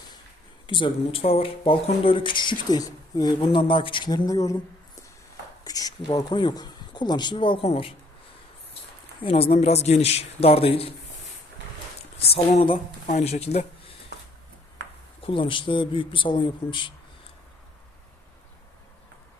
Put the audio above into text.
Güzel bir mutfağı var. Balkonu da öyle küçücük değil. Bundan daha küçüklerini de gördüm. Küçücük bir balkon yok. Kullanışlı bir balkon var. En azından biraz geniş, dar değil. Salonu da aynı şekilde kullanışlı büyük bir salon yapılmış.